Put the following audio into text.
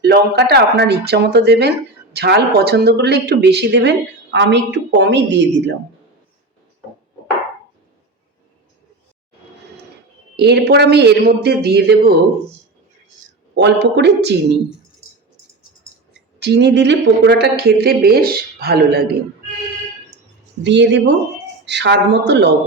লঙ্কাটা আপনার ইচ্ছা মতো দেবেন, ঝাল পছন্দ করলে একটু বেশি দেবেন, আমি একটু কমই দিয়ে দিলাম। এরপর আমি এর মধ্যে দিয়ে দেব অল্প করে চিনি। চিনি দিলে পকোড়াটা খেতে বেশ ভালো লাগে। দিয়ে দেব স্বাদ মতো লবণ।